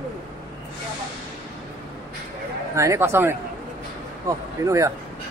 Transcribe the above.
Nah, ini kosong nih. Oh, penuh ya.